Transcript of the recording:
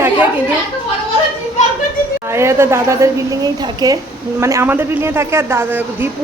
থাকে কিন্তু, আর এরা তো দাদাদের বিল্ডিংয়েই থাকে, মানে আমাদের বিল্ডিংয়ে থাকে। আর দাদা দীপু।